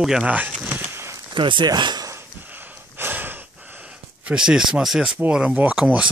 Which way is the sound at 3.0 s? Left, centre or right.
Right.